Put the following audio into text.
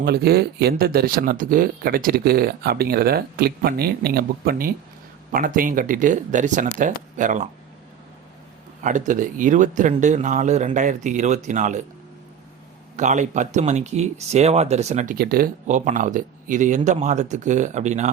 உங்களுக்கு எந்த தரிசனத்துக்கு கிடைச்சிருக்கு அப்படிங்கிறத கிளிக் பண்ணி நீங்கள் புக் பண்ணி பணத்தையும் கட்டிட்டு தரிசனத்தை பெறலாம். அடுத்தது 22/4/2024 காலை 10 மணிக்கு சேவா தரிசன டிக்கெட்டு ஓப்பன் ஆகுது. இது எந்த மாதத்துக்கு அப்படின்னா